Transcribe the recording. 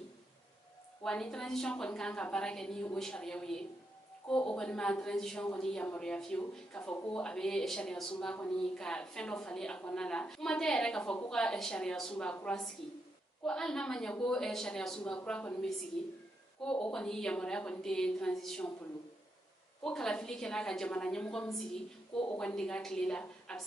Wa ni transition kɔni kan ka baara kɛ ni o sariyaw ye, ko o kɔni ma transition kɔni yamaruya fiyewu k'a fɔ ko a bɛ sariya sunba kɔni ka fɛn dɔ falen a kɔnɔna la. Kuma tɛ yɛrɛ k'a fɔ ko ka sariya sunba kura sigi. Ko hali n'a ma ɲɛ ko sariya sunba kura kɔni bɛ sigi, ko o kɔni yamaruya kɔni tɛ transition bolo. Ko kalafili kɛla ka jamana ɲɛmɔgɔ min sigi, ko o kɔni de ka tile la a bɛ.